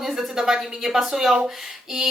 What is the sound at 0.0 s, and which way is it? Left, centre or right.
A woman's voice, centre.